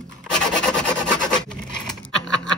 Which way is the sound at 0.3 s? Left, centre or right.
Centre.